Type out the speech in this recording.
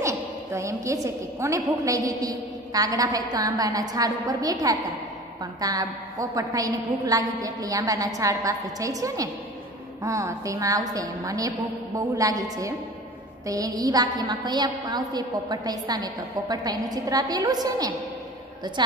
તો એમ કહે છે કે કોને ભૂખ લાગી હતી? કાગડાભાઈ તો આંબાના ઝાડ ઉપર બેઠા હતા, પણ પોપટભાઈને ભૂખ લાગી હતી એટલે આંબાના ઝાડ પાસે જાય છે ને. હા, તો એમાં આવશે મને ભૂખ બહુ લાગી છે. તો એ વાક્યમાં કયા આવશે? પોપટભાઈ સામે. તો પોપટભાઈનું ચિત્ર આપેલું છે ને. તો ચાલો.